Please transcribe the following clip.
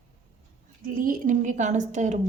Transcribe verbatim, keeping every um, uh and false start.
ಇಲ್ಲಿ ನಿಮಗೆ ಕಾಣಿಸ್ತಾ ಇರ್ಬೋದು.